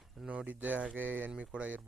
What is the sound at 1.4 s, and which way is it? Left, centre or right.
Speech, right.